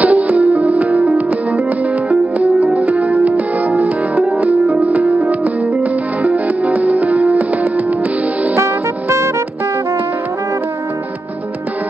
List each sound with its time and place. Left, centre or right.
0.0 s music: right